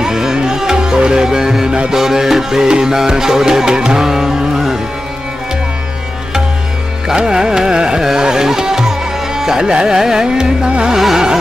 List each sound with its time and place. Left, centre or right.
0.0 s music: centre
7.2 s music: centre